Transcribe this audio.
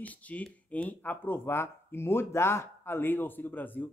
Insistir em aprovar e mudar a lei do Auxílio Brasil.